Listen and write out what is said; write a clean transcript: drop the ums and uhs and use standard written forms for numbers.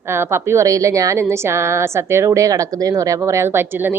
Puppy പറയില്ല, ഞാനിന്ന് സത്യയുടെ കൂടെ കിടക്കുന്നതെന്ന് പറയും. അപ്പോൾ പറയാം, അത് പറ്റില്ല, നീ.